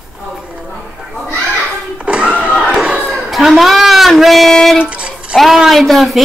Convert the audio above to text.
Oh, really? Come on, Red. I the.